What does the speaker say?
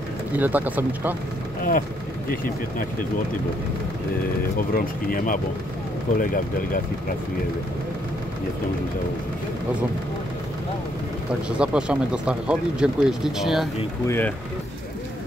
Ile taka samiczka? A 10-15 zł, bo obrączki nie ma, bo kolega w delegacji pracuje, nie zdążył założyć. Rozumiem. Także zapraszamy do Starachowic. Dziękuję ślicznie. O, dziękuję.